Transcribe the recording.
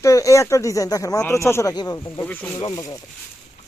এই একটা ডিজাইন দেখেন, মাত্র 600 টাকা। এভাবে খুবই সুন্দর। লম্বা করে।